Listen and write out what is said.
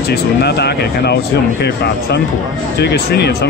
技术。那大家可以看到，其实我们可以把川普，就一个虚拟的川。